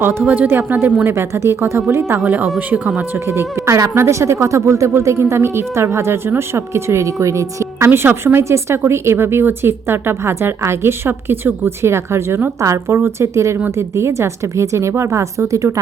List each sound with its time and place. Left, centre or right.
0.0 s speech: right
1.1 s speech: right
3.2 s a woman's voice: right
7.9 s a woman's voice: right